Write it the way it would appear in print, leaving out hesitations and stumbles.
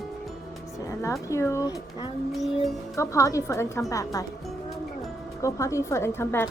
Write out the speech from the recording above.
Say I love you. Love you. Go potty first and come back ไป Go potty first and come back.